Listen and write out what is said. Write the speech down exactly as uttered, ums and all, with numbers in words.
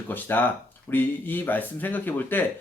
것이다. 우리 이 말씀 생각해 볼 때.